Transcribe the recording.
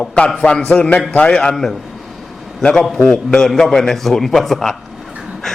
กัดฟันซื้อเน็กไทอันหนึ่ง แล้วก็ผูกเดินเข้าไปในศูนย์ประสาท